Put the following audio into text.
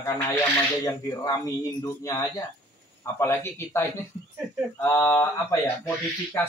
Makan ayam aja yang dirami induknya aja, apalagi kita ini apa ya, modifikasi.